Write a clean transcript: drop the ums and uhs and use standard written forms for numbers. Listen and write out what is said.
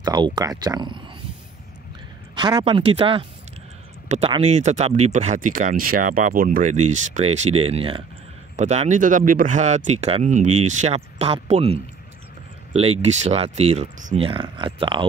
Tahu kacang. Harapan kita, petani tetap diperhatikan siapapun presidennya. Petani tetap diperhatikan siapapun legislatifnya atau.